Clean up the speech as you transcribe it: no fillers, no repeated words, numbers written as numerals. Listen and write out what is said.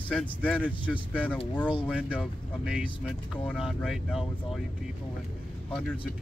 Since then, it's just been a whirlwind of amazement going on right now with all you people and hundreds of